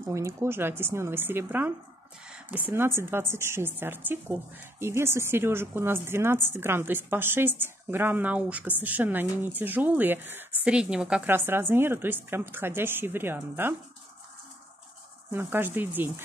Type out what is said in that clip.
Ой, не кожи, а тисненного серебра. 18,26 артикул. И вес у сережек у нас 12 грамм, то есть по 6 грамм на ушко. Совершенно они не тяжелые, среднего как раз размера, то есть прям подходящий вариант, да, на каждый день.